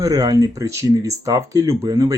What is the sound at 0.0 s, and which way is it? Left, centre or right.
Speech, centre.